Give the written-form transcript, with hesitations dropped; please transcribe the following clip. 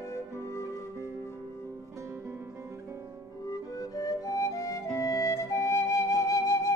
(no speech)